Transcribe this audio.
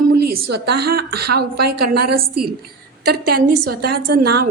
मुली स्वतः हा उपाय करणार असतील तर त्यांनी स्वतःचं नाव.